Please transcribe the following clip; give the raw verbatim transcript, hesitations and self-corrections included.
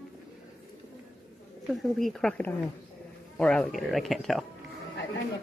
It's like a wee crocodile. Or alligator, I can't tell.